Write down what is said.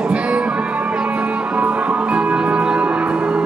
Pain.